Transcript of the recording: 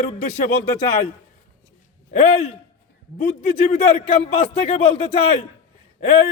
উদ্দেশ্যে বলতে চাই, এই বুদ্ধিজীবীদের ক্যাম্পাস থেকে বলতে চাই, এই।